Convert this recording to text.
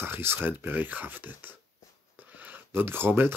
Israël Perek Haftet. Notre grand maître